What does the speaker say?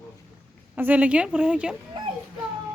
Azela, gel buraya gel.